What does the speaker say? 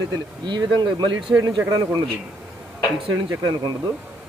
ఈ విధంగా మళ్ళీ ఇటు సైడ్ నుంచి ఎక్కడానికి ఉండదు, ఇటు సైడ్ నుంచి ఎక్కడానికి ఉండదు.